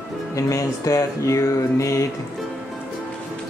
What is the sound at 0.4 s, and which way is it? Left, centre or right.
Speech, left.